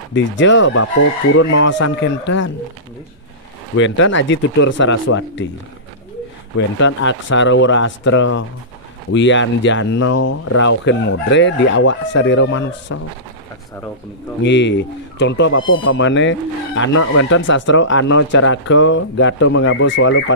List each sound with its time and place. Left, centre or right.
0.1 s speech: left
3.7 s speech: left
6.8 s speech: left
14.4 s speech: left